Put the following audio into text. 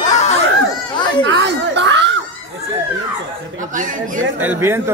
El viento.